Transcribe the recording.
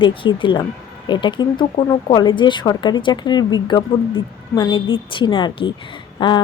দেখিয়ে দিলাম। এটা কিন্তু কোনো কলেজের সরকারি চাকরির বিজ্ঞাপন মানে দিচ্ছি না আর কি।